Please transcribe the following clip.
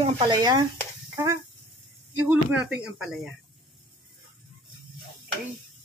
Yung ampalaya, ha? Ihulog natin yung ampalaya. Okay.